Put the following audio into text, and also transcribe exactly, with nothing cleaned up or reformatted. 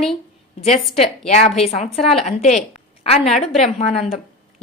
Just యాభై సంవత్సరాలు అంతే అన్నాడు బ్రహ్మానందం.